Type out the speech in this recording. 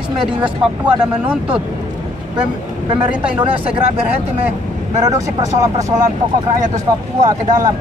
Di West Papua dan menuntut pemerintah Indonesia segera berhenti mereduksi persoalan-persoalan pokok rakyat West Papua ke dalam.